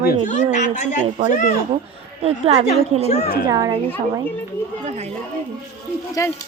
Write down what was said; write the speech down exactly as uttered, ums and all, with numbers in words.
Ready হয়ে গেছি, তো এরপরে বেরোবো। তো একটু আবিরও খেলে নিচ্ছি যাওয়ার আগে সবাই। চল।